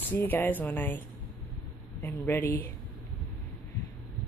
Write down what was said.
See you guys when I am ready.